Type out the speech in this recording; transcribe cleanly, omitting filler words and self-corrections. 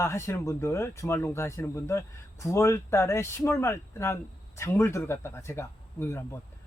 하시는 분들, 주말 농사 하시는 분들 9월 달에 심을 만한 작물들을 갖다가 제가 오늘 한번